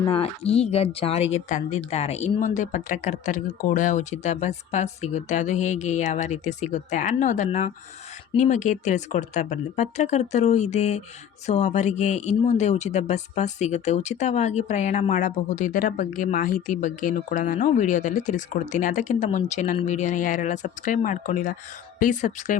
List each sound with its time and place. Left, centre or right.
0.0 s a woman's voice: left